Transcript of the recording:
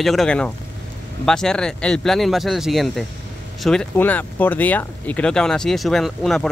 Yo creo que no. El planning va a ser el siguiente: subir una por día, y creo que aún así suben una por